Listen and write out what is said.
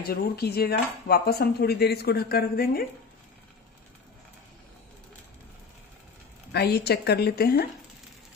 जरूर कीजिएगा। वापस हम थोड़ी देर इसको ढककर रख देंगे। आइए चेक कर लेते हैं।